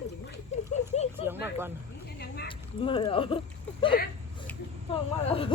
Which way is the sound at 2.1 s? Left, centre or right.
Left.